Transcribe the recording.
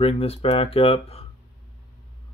Bring this back up.